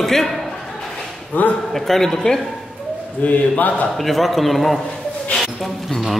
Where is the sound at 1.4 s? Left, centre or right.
Left.